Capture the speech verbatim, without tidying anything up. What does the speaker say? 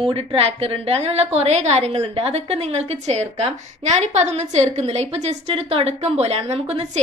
Mood tracker ഉണ്ട്, അങ്ങനെയുള്ള കുറേ കാര്യങ്ങളുണ്ട്. അതൊക്കെ നിങ്ങൾക്ക് ചേർക്കാം. ഞാനിപ്പോൾ അതൊന്നും ചേർക്കുന്നില്ല. ഇപ്പോൾ ജസ്റ്റ് ഒരു തുടക്കം പോലെയാണ്. നമുക്കൊന്ന്.